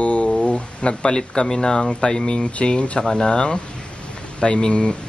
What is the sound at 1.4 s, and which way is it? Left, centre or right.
Speech, centre.